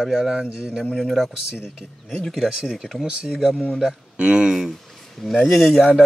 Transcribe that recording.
Bya langi ne munyonyola ku silk, naye jjukira silk tumusiiga munda. Naye ye yanda.